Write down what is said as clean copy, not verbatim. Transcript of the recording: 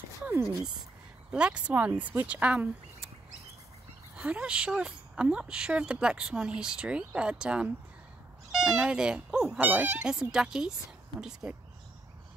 Swans, black swans, which I'm not sure of the black swan history, but I know they're, oh, hello, there's some duckies. I'll just get.